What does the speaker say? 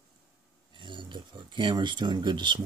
And if our camera's doing good this morning.